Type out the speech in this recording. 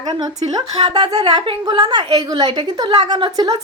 লাগানো ছিল। সাদা যে র্যাপিংগুলো না, এইগুলো এটা কিন্তু লাগানো ছিল।